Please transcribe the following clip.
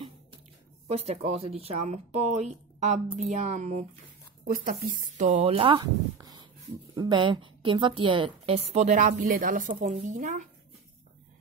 Queste cose, diciamo. Poi abbiamo questa pistola, beh, che infatti è sfoderabile dalla sua fondina.